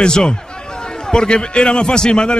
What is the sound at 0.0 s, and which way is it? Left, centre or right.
A man's voice, left.